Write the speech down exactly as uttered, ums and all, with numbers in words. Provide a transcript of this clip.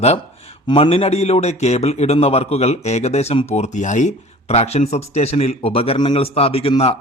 മണ്ണിനടിയിലൂടെ cable ഇടുന്ന വർക്കുകൾ ഏകദേശം പൂർത്തിയായി. ട്രാക്ഷൻ സബ്സ്റ്റേഷനിൽ ഉപകരണങ്ങൾ സ്ഥാപിക്കുന്ന.